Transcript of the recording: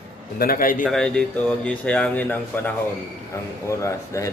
Punta na kayo dito, huwag niyo sayangin ang panahon, ang oras dahil